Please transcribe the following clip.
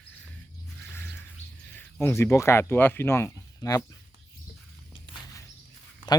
คงสิบกล้าตัวพี่น้องนะครับ